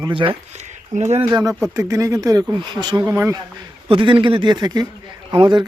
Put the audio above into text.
যায়। আমরা জানি যে আমরা প্রত্যেক দিনই কিন্তু এরকম অসংখ্য মাল প্রতিদিন কিন্তু দিয়ে থাকি। আমাদের।